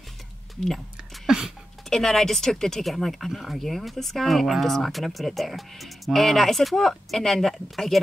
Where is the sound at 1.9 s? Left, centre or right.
Centre.